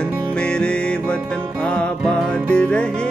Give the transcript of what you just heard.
मेरे वतन आबाद रहे।